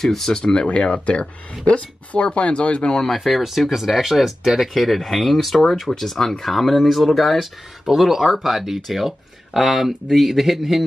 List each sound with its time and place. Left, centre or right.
0.0 s speech: centre
0.4 s speech: left
0.7 s speech: left
3.3 s speech: centre